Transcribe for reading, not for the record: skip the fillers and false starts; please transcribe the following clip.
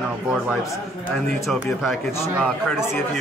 Board wipes and the Utopia package, courtesy of you.